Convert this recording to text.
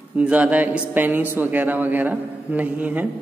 ज़्यादा स्पेनिश वगैरह वगैरह नहीं है।